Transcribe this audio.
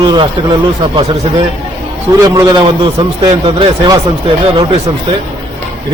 ರಾಷ್ಟ್ರಗಳಲ್ಲೂ ಸಹ ಪಸರಿಸಿದೆ. ಸೂರ್ಯ ಮುಳುಗದ ಒಂದು ಸಂಸ್ಥೆ ಅಂತಂದ್ರೆ, ಸೇವಾ ಸಂಸ್ಥೆ ಅಂದರೆ ರೋಟರಿ ಸಂಸ್ಥೆ.